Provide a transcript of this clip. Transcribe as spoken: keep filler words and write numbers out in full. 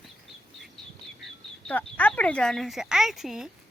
તો આપણે જવાનું છે અહીંથી.